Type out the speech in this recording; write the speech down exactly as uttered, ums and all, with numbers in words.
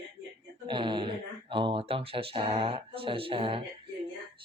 เนี่ยเนี่ยต้องอย่างนี้เลยนะ อ๋อต้องช้าช้า ต้อง ช้าช้า อย่างนี้เลยเนี่ยอย่างเงี้ย